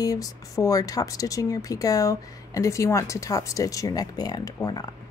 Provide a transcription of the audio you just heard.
For top stitching your picot, and if you want to top stitch your neckband or not.